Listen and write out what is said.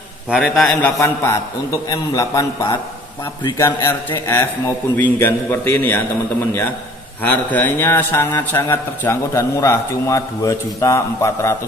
Beretta M84. Untuk M84 pabrikan RCF maupun Wingan seperti ini ya teman-teman ya. Harganya sangat-sangat terjangkau dan murah, cuma 2.400.000.